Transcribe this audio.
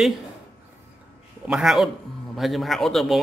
មហាអ៊ុតប្រហែលជាមហាអ៊ុតបង។